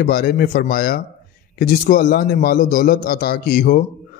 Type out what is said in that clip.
बारे में फरमाया कि जिसको अल्लाह ने मालो दौलत अता की हो।